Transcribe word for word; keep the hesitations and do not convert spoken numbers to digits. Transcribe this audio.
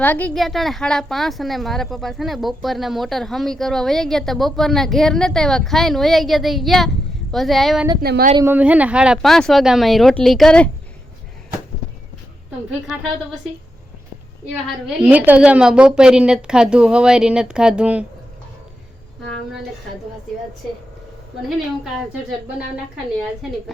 વાગી ગયા ટાણે સાડા પાંચ અને મારા પપ્પા છે ને બપોરના મોટર હમી કરવા વયા ગયા હતા. બપોરના ઘેર નતા આવ્યા, ખાઈને વયા ગયા તા ગયા પછી આવ્યા નથી. ને મારી મમ્મી છે ને સાડા પાંચ વાગ્યામાં ઈ રોટલી કરે. તમે ભૂખા થાવ તો પછી એવા હારું વેલી. મેં તો જમા બપોરી નથી ખાધું, હવારી નથી ખાધું. હા, હમણાં નથી ખાધું, સાચી વાત છે. પણ હે ને હું કા ઝટઝટ બનાવ નાખા ને આ છે ને.